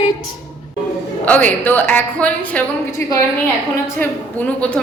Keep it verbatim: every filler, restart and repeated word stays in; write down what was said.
ওকে, তো এখন সেরকম কিছুই করার নেই। এখন হচ্ছে বুনু প্রথমে।